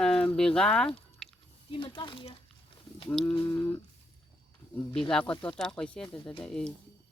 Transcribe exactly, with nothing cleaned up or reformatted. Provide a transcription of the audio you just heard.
বিঘা বিঘা কতটা কইছে এই।